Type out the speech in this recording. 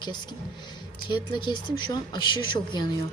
Keskin. Kağıtla kestim, şu an aşırı çok yanıyor.